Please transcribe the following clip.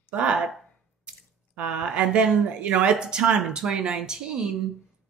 But, and then, you know, at the time in 2019,